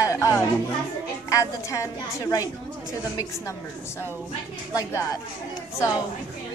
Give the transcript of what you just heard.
Add the 10 to right to the mixed number, so like that. So.